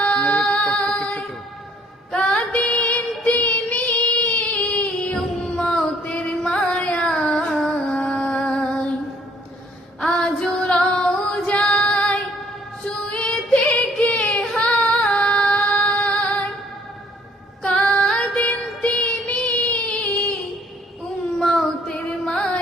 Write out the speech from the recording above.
কাঁদেন তিনি উম্মতের মায়ায়, আজ রওজায় শুয়ে থেকে হায়। কাঁদেন তিনি উম্মতের মায়ায়।